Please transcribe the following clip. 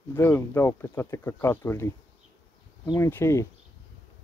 Dau pe toate căcaturile. Mănânce ei.